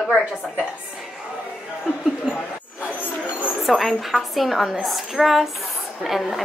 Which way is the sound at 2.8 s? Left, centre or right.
Left.